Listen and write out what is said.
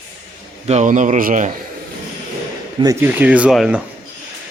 Да, вона вражає. Не тільки візуально.